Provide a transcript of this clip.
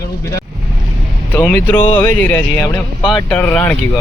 તો મિત્રો, હવે જઈ રહ્યા છીએ આપણે પાટણ રાણકી.